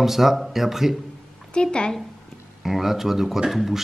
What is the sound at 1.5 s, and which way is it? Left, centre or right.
Speech, left.